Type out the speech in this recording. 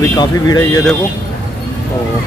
अभी काफ़ी भीड़ है ये देखो। और।